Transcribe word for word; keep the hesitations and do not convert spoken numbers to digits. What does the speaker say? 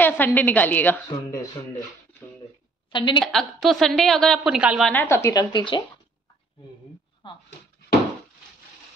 या Sunday निकालिएगा? Sunday Sunday Sunday Sunday निक... तो Sunday अगर आपको निकालवाना है तो आप ये रख दीजिए। हाँ।